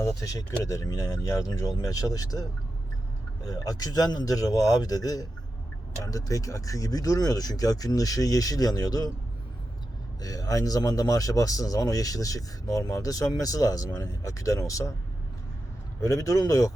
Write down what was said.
Da teşekkür ederim yine, yani yardımcı olmaya çalıştı. Aküdendir bu abi dedi. Ben de pek akü gibi durmuyordu çünkü akünün ışığı yeşil yanıyordu. Aynı zamanda marşa bastığın zaman o yeşil ışık normalde sönmesi lazım hani aküden olsa. Öyle bir durum da yok.